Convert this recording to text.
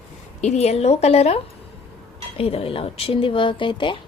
ఇది yellow colour, ఏదో ఇలా వచ్చింది వర్క్ అయితే.